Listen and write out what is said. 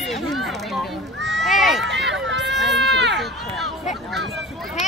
Hey!